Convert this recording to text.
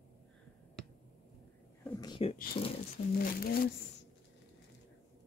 How cute she is. I'll move this.